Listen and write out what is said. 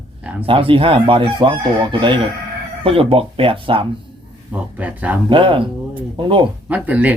3 345 บาทนี่สองตัวออกตัวใดก็เพิ่นก็บอก 83 บอก 83 เออ โอ้ย ลองดู มันเป็นเลข